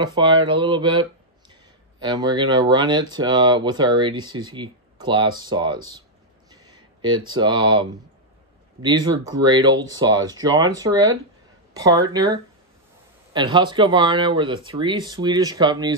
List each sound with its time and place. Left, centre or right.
0.0 s speech: centre